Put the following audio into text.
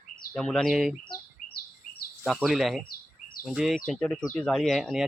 त्या मुलांनी दाखवलेली आहे. म्हणजे एक त्यांच्याकडे छोटी जाळी आहे आणि या.